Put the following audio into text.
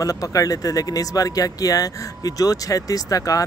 पकड़ लेते थे। लेकिन इस बार क्या किया है कि जो 6:30 तक आ